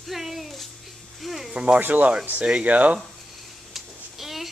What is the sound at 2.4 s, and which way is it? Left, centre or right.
Speech, right.